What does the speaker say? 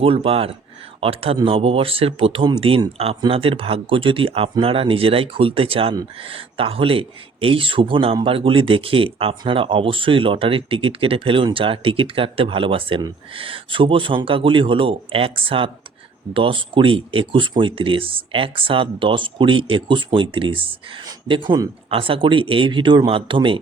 মঙ্গলবার অর্থাৎ নববর্ষের প্রথম দিন আপনাদের ভাগ্য যদি আপনারা নিজেরাই খুলতে চান, তাহলে এই শুভ নাম্বারগুলি দেখে আপনারা অবশ্যই লটারির টিকিট কেটে ফেলুন যারা টিকিট কাটতে ভালোবাসেন। শুভ সংখ্যাগুলি হলো 1 7 10 20 21 35, 1 7 10 20 21 35। দেখুন, আশা করি এই ভিডিওর মাধ্যমে।